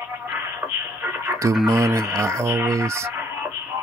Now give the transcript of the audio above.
The money I always.